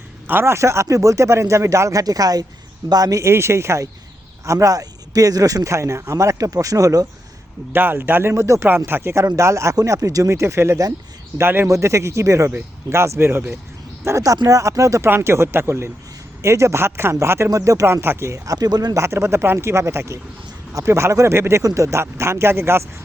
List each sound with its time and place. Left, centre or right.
0.3 s speech: right
3.2 s speech: right
7.7 s speech: right
9.2 s speech: right
10.2 s speech: right
11.3 s speech: right
11.7 s speech: right
14.0 s speech: right
15.1 s speech: right
18.5 s speech: right
18.9 s speech: right